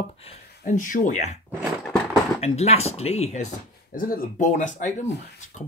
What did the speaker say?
And show you. And lastly, as a little bonus item, it's